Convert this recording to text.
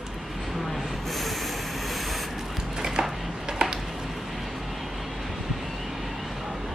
ทำไม